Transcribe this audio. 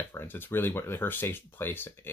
Difference. It's really her safe place.